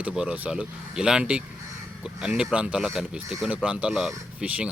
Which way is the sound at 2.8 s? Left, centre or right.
Centre.